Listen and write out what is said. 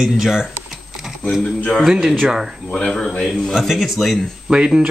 Leyden jar. Leyden jar? Leyden jar. Whatever, Leyden. I think it's Leyden. Leyden.